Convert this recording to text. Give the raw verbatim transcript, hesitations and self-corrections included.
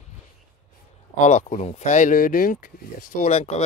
Alakulunk, fejlődünk, ugye Szólenka.